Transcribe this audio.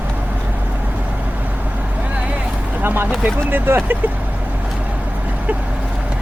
हा मासे फेकून देतोय.